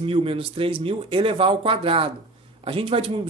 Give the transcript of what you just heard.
Mil menos 3.000, elevar ao quadrado. A gente vai